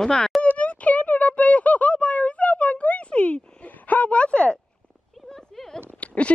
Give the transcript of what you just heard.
Hold on. You just cantered up the hill by herself on Gracie. How was it? She